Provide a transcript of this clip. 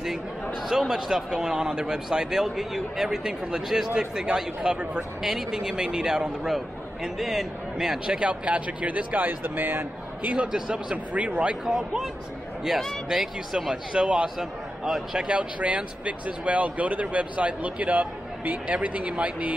So much stuff going on on their website. They'll get you everything from logistics. They got you covered for anything you may need out on the road. And then, man, check out Patrick here. This guy is the man. He hooked us up with some free Rycol. What? Yes, thank you so much. So awesome. Check out Transfix as well. Go to their website, look it up. Be everything you might need.